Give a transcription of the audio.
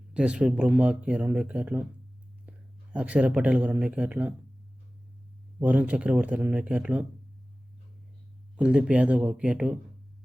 జస్ప్రీత్ బుమ్రాకి 2 వికెట్లు, అక్షర్ పటేల్కి 2 వికెట్లు, వరుణ్ చక్రవర్తి 2 వికెట్లు, కుల్దీప్ యాదవ్ ఒక వికెట్.